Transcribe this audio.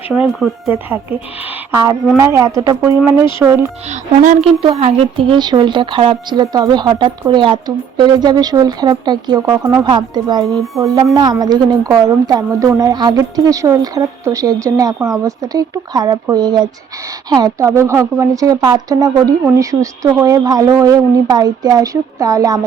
সবসময় ঘুরতে থাকে। আর ওনার এতটা পরিমাণে শরীর, ওনার কিন্তু আগের থেকেই শরীরটা খারাপ ছিল, তবে হঠাৎ করে এত বেড়ে যাবে শরীর খারাপটা কেউ কখনো ভাবতে পারেনি। বললাম না আমাদের এখানে গরম, তার মধ্যে ওনার আগের থেকে শরীর খারাপ, তো সেই জন্য এখন অবস্থাটা একটু খারাপ হয়ে গেছে। হ্যাঁ, তবে ভগবানের কাছে প্রার্থনা করি উনি সুস্থ হয়ে ভালো হয়ে উনি বাড়িতে আসুক, তাহলে আমাদের।